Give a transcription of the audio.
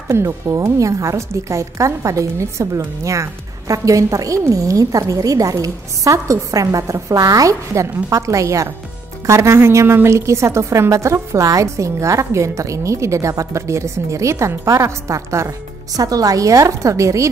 Pendukung yang harus dikaitkan pada unit sebelumnya. Rak jointer ini terdiri dari satu frame butterfly dan 4 layer. Karena hanya memiliki satu frame butterfly, sehingga rak jointer ini tidak dapat berdiri sendiri tanpa rak starter. Satu layer terdiri